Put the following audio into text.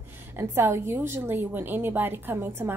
And so usually when anybody come into my